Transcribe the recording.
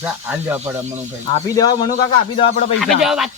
હાલ દેવા પડે મનુભાઈ. આપી દેવા મનુ કાકા, આપી દેવા પડે પૈસા. આપી દેવા વાત.